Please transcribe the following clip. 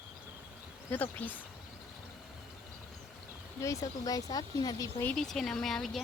જો તો ફીસ જોઈ શકો ગાઈસ, આખી નદી ભરી છે ને અમે આવી ગયા.